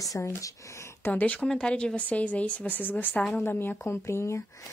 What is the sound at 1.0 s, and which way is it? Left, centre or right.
Speech, left.